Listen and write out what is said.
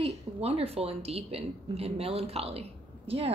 Wonderful and deep and melancholy. Yeah.